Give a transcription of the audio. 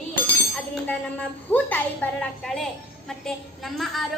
ಅದರಿಂದ ನಮ್ಮ ಭೂತಾಯಿ ಬರಡಾಗ್ತಾಳೆ ಮತ್ತೆ ನಮ್ಮ ಆರೋಗ್ಯ.